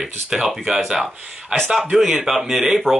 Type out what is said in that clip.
Just to help you guys out. I stopped doing it about mid-April.